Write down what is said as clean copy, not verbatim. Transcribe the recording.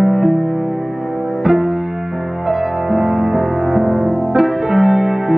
(no speech)